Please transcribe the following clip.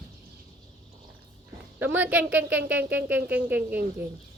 ตบมือเก่งเก่งเก่งเก่งเก่งเก่งเก่งเก่งเก่งเก่ง.